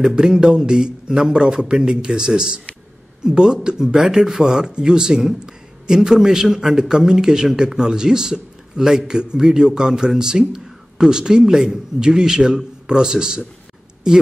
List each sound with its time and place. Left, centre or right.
0.0 s a man's voice: centre